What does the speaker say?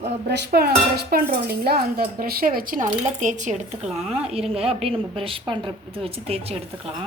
Brush பண்ணுறோம் இல்லைங்களா, அந்த ப்ரெஷ்ஷை வச்சு நல்லா தேய்ச்சி எடுத்துக்கலாம். இருங்க, அப்படியே நம்ம ப்ரஷ் பண்ணுற இது வச்சு தேய்ச்சி எடுத்துக்கலாம்.